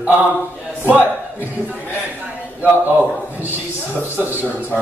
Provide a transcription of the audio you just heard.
But, oh, she's such a servant's heart.